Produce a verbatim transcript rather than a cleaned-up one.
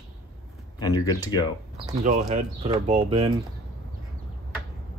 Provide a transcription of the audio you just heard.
And you're good to go. You can go ahead, put our bulb in.